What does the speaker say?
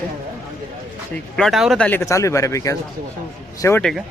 ठीक. प्लॉट आवरत आले का? चालू आहे बऱ्यापैकी अजून? शेवट आहे का?